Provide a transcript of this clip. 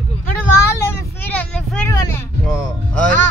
But wall feed feed. Oh, hi.